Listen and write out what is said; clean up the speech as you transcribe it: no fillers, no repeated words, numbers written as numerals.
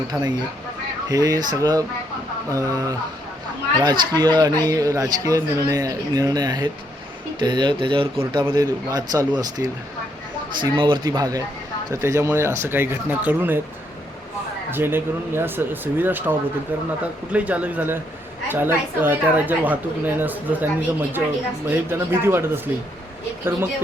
मोठा नाही आहे. हे सगळं राजकीय आणि राजकीय निर्णय आहेत. त्याच्यावर कोर्टामध्ये वाद चालू असतील, सीमावर्ती भाग आहे, तर त्याच्यामुळे असं काही घटना करू नयेत, जेणेकरून या सुविधा स्टॉप होतील. कारण आता कुठलेही चालक झाल्या, चालक त्या राज्यात वाहतूक नेण्यास जर त्यांनी जर मज्जा म्हणजे त्यांना भीती वाटत असली तर मग.